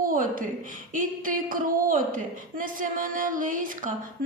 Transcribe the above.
Коти, і ти, кроте, неси мене лиська.